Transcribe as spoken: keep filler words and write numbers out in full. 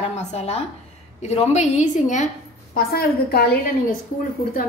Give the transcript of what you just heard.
மசாலா. இது ரொம்ப ஈஸிங்க. பசங்களுக்கு காலையில் நீங்கள் ஸ்கூலுக்கு கொடுத்து.